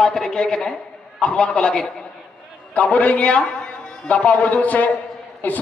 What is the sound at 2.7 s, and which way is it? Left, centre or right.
A man's voice, left.